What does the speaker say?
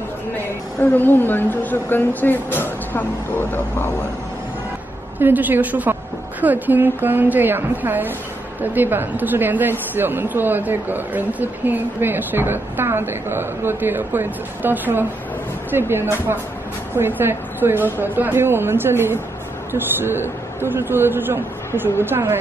门楣，这个木门就是跟这个差不多的花纹。这边就是一个书房，客厅跟这个阳台的地板都是连在一起，我们做这个人字拼，这边也是一个大的一个落地的柜子。到时候这边的话会再做一个隔断，因为我们这里都是做的这种无障碍。